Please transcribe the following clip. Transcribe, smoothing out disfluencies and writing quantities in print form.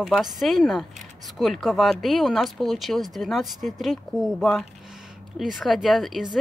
Бассейна сколько воды у нас получилось? 12,3 куба. Исходя из